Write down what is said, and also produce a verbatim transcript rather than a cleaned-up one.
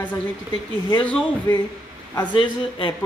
Mas a gente tem que resolver. Às vezes, é, por